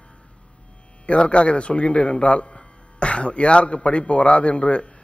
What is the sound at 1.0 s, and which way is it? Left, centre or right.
A man's voice, left.